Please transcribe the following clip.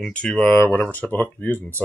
into whatever type of hook you're using. So.